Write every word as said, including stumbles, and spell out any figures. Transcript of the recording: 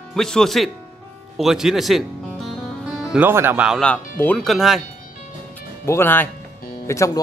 Mixua xịn, u chín này xịn. Nó phải đảm bảo là bốn cân hai, bốn cân hai. Thì trong đó.